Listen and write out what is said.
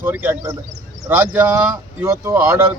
ಸೋರಿಕೆ ಆಗ್ತಾ ಇದೆ. ರಾಜ್ಯ ಇವತ್ತು ಆಡಳಿತ.